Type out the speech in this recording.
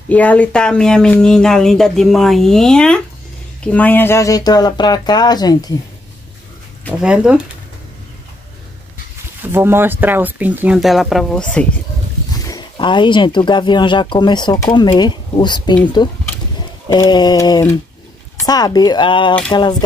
E ali tá a minha menina linda de manhinha, que manhã já ajeitou ela pra cá, gente. Tá vendo? Vou mostrar os pintinhos dela pra vocês. Aí, gente, o gavião já começou a comer os pintos. Sabe, aquelas